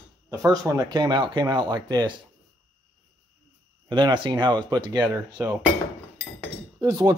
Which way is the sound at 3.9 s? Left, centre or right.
Centre.